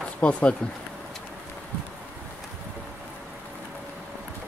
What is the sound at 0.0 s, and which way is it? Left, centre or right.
Speech, centre.